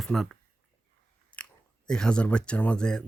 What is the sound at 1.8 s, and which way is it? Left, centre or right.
Speech, centre.